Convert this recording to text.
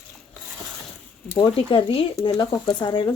బోటి కర్రీ నెలకు ఒక్కసారైనా.